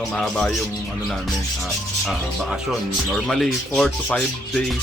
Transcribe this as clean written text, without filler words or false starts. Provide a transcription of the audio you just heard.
Mahaba yung ano namin, bakasyon. Normally, 4 to 5 days.